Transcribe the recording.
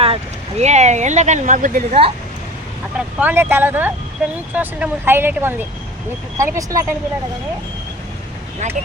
ఏందో కానీ మాకు తెలీదు, అక్కడ పోందే తెలదు. ఇక్కడ నుంచి చూస్తుంటే మీకు హైలైట్గా ఉంది. మీకు కనిపిస్తుందా కనిపించలేదా కానీ నాకైతే.